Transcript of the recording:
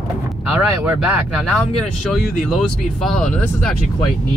All right, we're back. Now I'm going to show you the low speed follow. Now this is actually quite neat.